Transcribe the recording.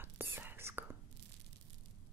Pazzesco.